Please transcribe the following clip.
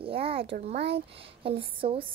Yeah, I don't mind. And it's so